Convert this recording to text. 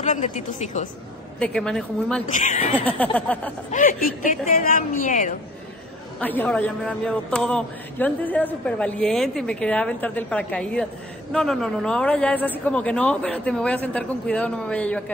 Burlan de ti tus hijos? De que manejo muy mal. ¿Y qué te da miedo? Ay, ahora ya me da miedo todo. Yo antes era súper valiente y me quería aventar del paracaídas. No, no, no, no, no. Ahora ya es así como que no, espérate, me voy a sentar con cuidado, no me vaya yo a caer.